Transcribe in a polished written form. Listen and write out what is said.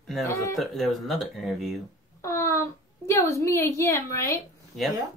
And there was another interview. Yeah, it was Mia Yim, right? Yep. Yeah.